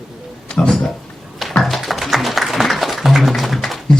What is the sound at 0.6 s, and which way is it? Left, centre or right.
Speech, left.